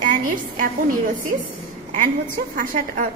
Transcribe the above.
And its aponeurosis and হচ্ছে ফাসা।